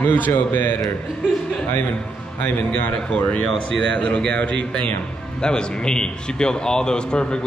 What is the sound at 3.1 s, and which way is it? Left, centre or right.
Speech, left.